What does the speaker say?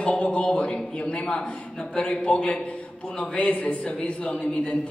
Ovo govorim, jer nema na prvi pogled puno veze sa vizualnim identitetom.